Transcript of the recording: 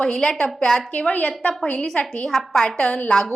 पहिल्या टप्प्यात केवळ इयत्ता पहिलीसाठी हा पॅटर्न लागू.